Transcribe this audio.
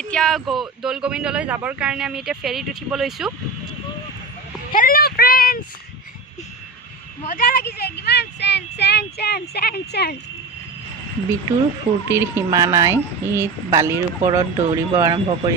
এতিয়া দৌল গোবিন্দলৈ যাবৰ কাৰণে আমি এতিয়া ফেৰীত উঠিব লৈছোঁ। হেল্ল' ফ্ৰেণ্ডছ, মজা লাগিছে কিমান। Chain chain chain chain chain. বিটুৰ ফূৰ্তিৰ সীমা নাই। সি বালিৰ ওপৰত দৌৰিব আৰম্ভ কৰি।